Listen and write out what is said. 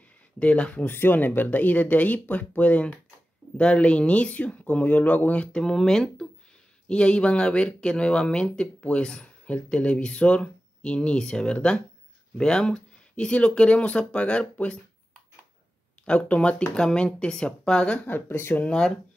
De las funciones, ¿verdad? Y desde ahí pues pueden darle inicio, como yo lo hago en este momento, y ahí van a ver que nuevamente pues el televisor inicia, ¿verdad? Veamos. Y si lo queremos apagar, pues automáticamente se apaga al presionar.